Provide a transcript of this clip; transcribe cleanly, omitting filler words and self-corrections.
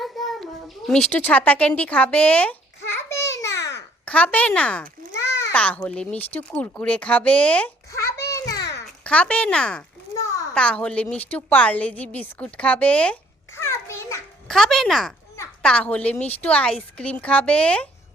মিষ্টু ছাতা ক্যান্ডি খাবে? খাবে না। খাবে না? না। তাহলে মিষ্টু কুরকুরে খাবে? খাবে না। খাবে না? না। তাহলে মিষ্টু পার্লেজি বিস্কুট খাবে? খাবে না। খাবে না? না। তাহলে মিষ্টু আইসক্রিম খাবে?